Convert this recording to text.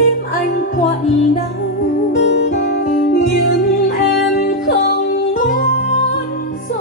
Anh quặn đau, nhưng em không muốn.